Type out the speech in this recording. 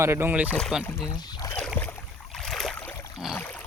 મારે ડુંગળી સોંપવાની છે. હા.